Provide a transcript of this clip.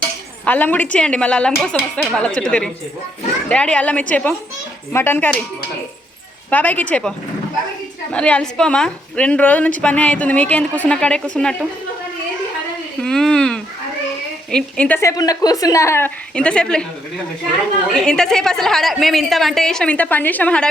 అల్లం కూడా ఇచ్చేయండి, మళ్ళీ అల్లం కోసం వస్తాడు మళ్ళీ చుట్టూ తిరిగి. డాడీ అల్లం ఇచ్చేపో, మటన్ కర్రీ బాబాయ్కి ఇచ్చేపో. మరి అలసిపోమా, 2 రోజుల నుంచి పని అవుతుంది, మీకేందుకు కూర్చున్న కాడే కూర్చున్నట్టు. ఇంతసేపు ఉన్న కూర్చున్న ఇంతసేపు అసలు మేము ఇంత వంట చేసినాం, ఇంత పని చేసినాం, హడా.